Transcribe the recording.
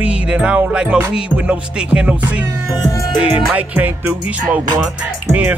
And I don't like my weed with no stick and no seed. Yeah, Mike came through, he smoked one. Me and